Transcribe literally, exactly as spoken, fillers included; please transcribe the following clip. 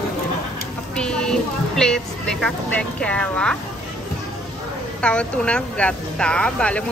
අපි ප්ලේට්ස් දෙකක් දැන් කෑවා. තව තුනක් ගත්තා. බලමු.